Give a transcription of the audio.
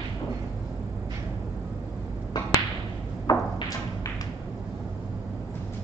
(no speech)